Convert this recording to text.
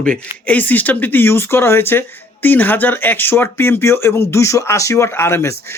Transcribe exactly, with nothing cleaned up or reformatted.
এই সিস্টেমটিতে ইউজ করা হয়েছে তিন হাজার একশো ওয়াট পিএমপিও এবং দুইশো আশি ওয়াট আরএমএস।